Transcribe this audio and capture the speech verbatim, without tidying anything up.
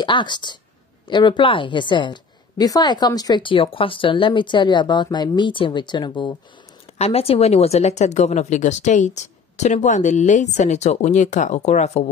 Asked. In reply, he said, "Before I come straight to your question, let me tell you about my meeting with Tinubu. I met him when he was elected governor of Lagos State. Tinubu and the late Senator Onyeka Okoroafor.